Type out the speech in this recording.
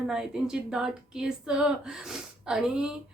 नाही, त्यांची दाट केस आणि.